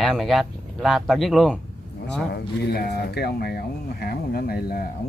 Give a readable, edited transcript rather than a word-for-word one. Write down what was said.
Mày ra la tao giết luôn. Đó. Vì là cái ông này ông hãm con nhỏ này là ông.